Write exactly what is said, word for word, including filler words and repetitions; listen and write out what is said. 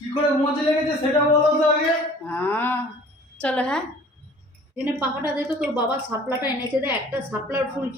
কি করে মোচ লেগেছে সেটা বলো তো আগে। হ্যাঁ, চলো। হ্যাঁ, এখানে পাখাটা দে তো, তোর বাবা শাপলাটা এনেছে, দে একটা শাপলার ফুল।